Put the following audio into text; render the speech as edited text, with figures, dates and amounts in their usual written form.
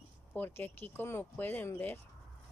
Porque aquí, como pueden ver,